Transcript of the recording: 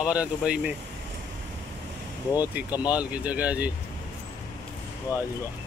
है दुबई में, बहुत ही कमाल की जगह है जी। वाह जी वाह।